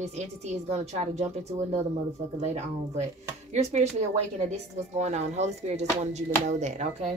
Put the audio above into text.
This entity is going to try to jump into another motherfucker later on. But you're spiritually awakened and this is what's going on. Holy Spirit just wanted you to know that, okay?